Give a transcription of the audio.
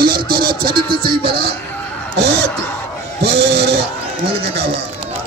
ڪولر ٿورو ڇڏ ته سهي ڀلا. اوٽ پهلوان ولگندا هئا.